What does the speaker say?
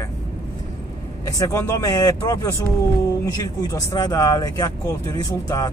E secondo me è proprio su un circuito stradale che ha colto il risultato.